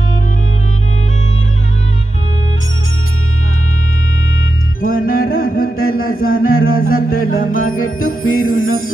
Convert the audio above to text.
होणारा होतला जाणारा जातला मागे तू फिरू नको.